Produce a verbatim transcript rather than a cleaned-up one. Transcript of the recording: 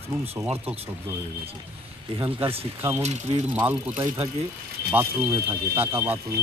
Bathroom সমার্থক শব্দ হয়ে গেছে। এখানকার শিক্ষামন্ত্রীর মাল কোথায় থাকে? বাথরুমে থাকে, টাকা বাথরুম।